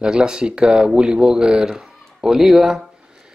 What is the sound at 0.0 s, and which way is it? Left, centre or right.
Speech, centre.